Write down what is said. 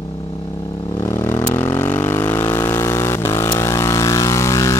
(no speech)